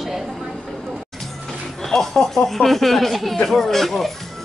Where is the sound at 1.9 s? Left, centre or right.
Centre.